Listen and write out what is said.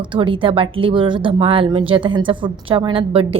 थोडी त्या बाटलीबरोबर धमाल, म्हणजे आता ह्यांचा पुढच्या महिन्यात बड्डे.